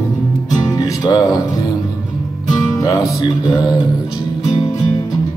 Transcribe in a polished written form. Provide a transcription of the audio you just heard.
Está ardendo na cidade.